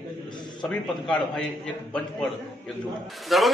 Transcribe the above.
सभी पत्रकार भाई एक मंच पर एकजुट।